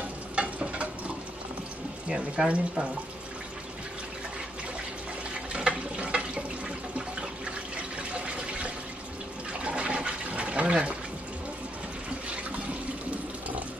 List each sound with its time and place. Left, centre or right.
0.4 s stir: right
2.0 s speech: centre
5.5 s water: right
9.5 s toilet flush: right